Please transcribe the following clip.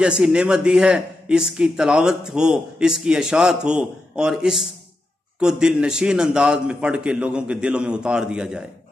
जैसी नेमत दी है, इसकी तलावत हो, इसकी अशात हो और इसको दिल नशीन अंदाज में पढ़ के लोगों के दिलों में उतार दिया जाए।